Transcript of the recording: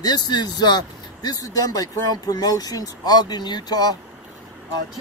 This is done by Crown Promotions, Ogden, Utah.